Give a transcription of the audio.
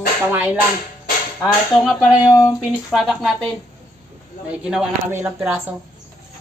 Pamain lang. Ito nga pala yung finished product natin. May ginawa na kami ilang piraso.